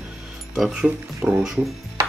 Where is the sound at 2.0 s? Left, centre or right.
Right.